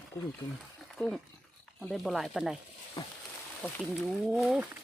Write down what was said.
กุ้งตัวนี้ กุ้ง มันได้บ่หลายปานใด พอกินอยู่